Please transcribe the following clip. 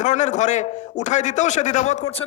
ধরনের ঘরে উঠাই দিতেও সে দ্বিধাবোধ করছে।